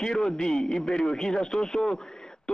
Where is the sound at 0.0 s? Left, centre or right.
Left.